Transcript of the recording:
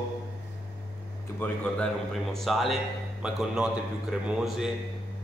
Che può ricordare un primo sale, ma con note più cremose.